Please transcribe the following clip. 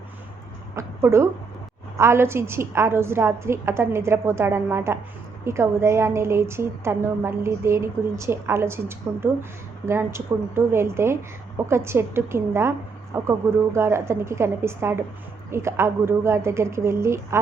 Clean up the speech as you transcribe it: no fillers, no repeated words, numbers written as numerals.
అప్పుడు ఆలోచించి ఆ రోజు రాత్రి అతను నిద్రపోతాడనమాట. ఇక ఉదయాన్నే లేచి తను మళ్ళీ దేని గురించి ఆలోచించుకుంటూ నడుచుకుంటూ వెళ్తే ఒక చెట్టు కింద ఒక గురువుగారు అతనికి కనిపిస్తాడు. ఇక ఆ గురువుగారి దగ్గరికి వెళ్ళి.